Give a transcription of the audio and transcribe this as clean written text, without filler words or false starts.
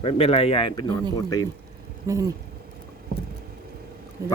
ไม่เป็นไรยายเป็นหนอนโปรตีน นี่นี่